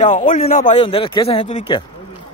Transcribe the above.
야, 올리나 봐요. 내가 계산해 드릴게.